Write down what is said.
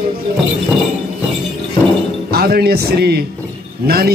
आदरणीय श्री नानी।